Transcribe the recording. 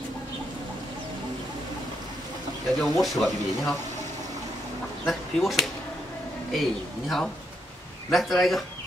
要给我握手啊，皮皮，你好，来，皮握手。哎，你好，来，再来一个。